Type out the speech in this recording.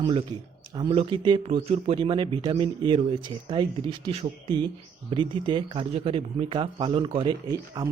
আমলকিতে প্রচুর পরিমাণে vitamin A রয়েছে, তাই দৃষ্টিশক্তি বৃদ্ধিতে কার্যকরী ভূমিকা পালন করে এই।